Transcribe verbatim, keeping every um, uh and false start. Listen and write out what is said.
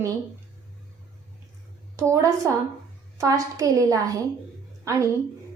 मी थोडासा फास्ट केलेला आहे आणि.